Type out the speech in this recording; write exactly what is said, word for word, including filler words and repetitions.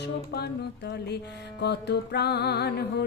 সোপান তলে কত প্রাণ।